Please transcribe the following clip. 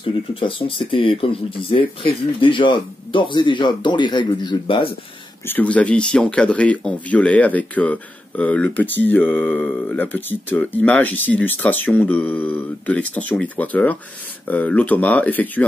Que de toute façon, c'était, comme je vous le disais, prévu déjà, d'ores et déjà dans les règles du jeu de base, puisque vous aviez ici encadré en violet avec la petite image ici, illustration de l'extension Leadwater. L'automa effectue